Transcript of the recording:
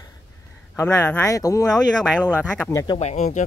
Hôm nay là Thái cũng nói với các bạn luôn là Thái cập nhật cho